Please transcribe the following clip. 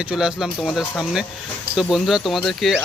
চলে আসলাম তোমাদের সামনে। তো বন্ধুরা, তোমাদেরকে